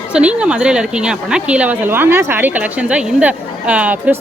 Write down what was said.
So நீங்கள் மதுரையில் இருக்கீங்க அப்படின்னா கீழவாசல் வாங்க. சாரீ கலெக்ஷன்ஸாக இந்த.